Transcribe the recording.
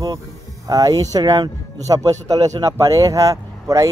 A Instagram, nos ha puesto tal vez una pareja por ahí.